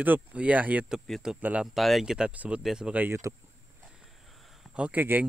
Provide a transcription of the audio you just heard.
YouTube, ya YouTube, YouTube dalam talian kita sebut dia sebagai YouTube. Okey geng.